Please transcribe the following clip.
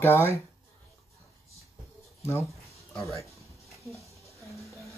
Guy? No? All right.